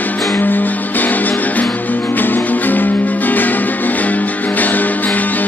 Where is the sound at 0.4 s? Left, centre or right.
Left.